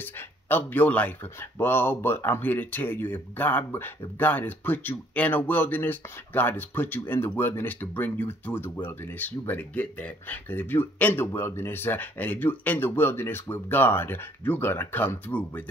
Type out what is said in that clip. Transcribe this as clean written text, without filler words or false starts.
Of your life. But I'm here to tell you, if God has put you in a wilderness, God has put you in the wilderness to bring you through the wilderness. You better get that, because if you're in the wilderness, and if you're in the wilderness with God, you're going to come through with